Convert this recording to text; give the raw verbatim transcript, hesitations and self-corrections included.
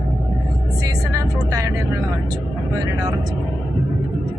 Seasonal fruit ആയതുകൊണ്ട് ഞങ്ങൾ വാങ്ങിച്ചു, അമ്പത് രൂപയുടെ ഓറഞ്ച്.